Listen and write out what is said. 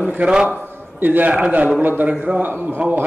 Karaa idaacadaa lagula daran karaa, muxuu.